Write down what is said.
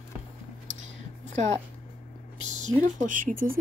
We've got beautiful sheets. Isn't